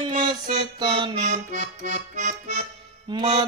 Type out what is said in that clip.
मस्तानी।